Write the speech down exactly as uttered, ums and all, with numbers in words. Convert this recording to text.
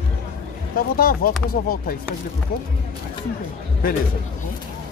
Tá, vou dar uma volta, depois eu volto aí. Você faz ele por quanto? cinquenta. Beleza.